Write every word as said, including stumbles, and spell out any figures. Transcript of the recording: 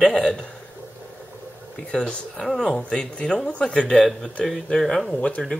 Dead. Because, I don't know, they, they don't look like they're dead, but they're, they're, I don't know what they're doing.